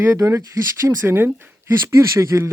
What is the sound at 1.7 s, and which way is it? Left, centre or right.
Speech, right.